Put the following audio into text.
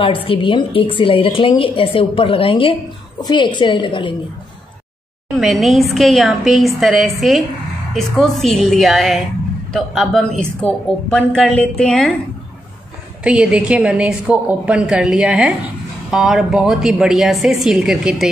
Parts की भी हम एक सिलाई रख लेंगे, ऐसे ऊपर लगाएंगे और फिर एक सिलाई लगा लेंगे। मैंने इसके यहाँ पे इस तरह से इसको सील दिया है। तो अब हम इसको ओपन कर लेते हैं। तो ये देखिए मैंने इसको ओपन कर लिया है और बहुत ही बढ़िया से सील करके तैयार।